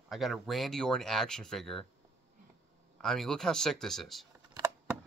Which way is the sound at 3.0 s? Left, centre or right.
Centre.